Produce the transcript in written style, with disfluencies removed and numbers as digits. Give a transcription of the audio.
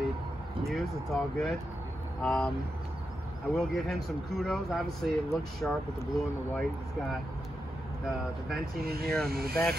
Used, it's all good. I will give him some kudos. Obviously, it looks sharp with the blue and the white. It's got the venting in here on the back.